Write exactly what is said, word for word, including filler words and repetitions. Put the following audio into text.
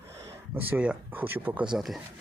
Ось я хочу показати.